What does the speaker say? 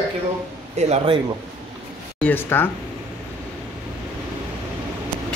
Quedó el arreglo. Ahí está.